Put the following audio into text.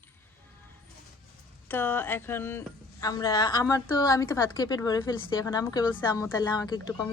তো এখন আমি তো ভাত খেয়ে পেট ভরে ফেলছি, এখন আম্মুকে বলছি আম্মু তাহলে আমাকে একটু কম।